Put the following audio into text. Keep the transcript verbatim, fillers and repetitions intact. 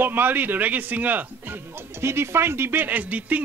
Bob Marley, the reggae singer. He defined debate as the thing.